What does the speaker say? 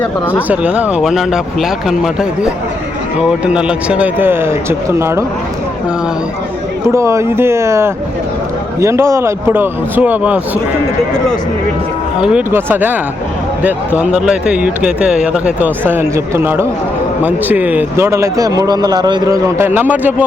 చూశారు కదా, 1.5 ల్యాక్ అనమాట. ఇది 1.5 లక్షగా అయితే చెప్తున్నాడు. ఇప్పుడు ఇది ఎన్ని రోజులు ఇప్పుడు వీటికి వస్తుందా? అదే తొందరలో అయితే వీటికైతే ఎదకైతే వస్తాయని చెప్తున్నాడు. మంచి దూడలు అయితే 365 రోజులు ఉంటాయి. నంబర్ చెప్పు.